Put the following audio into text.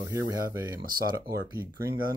So here we have a Masada ORP Green Gun.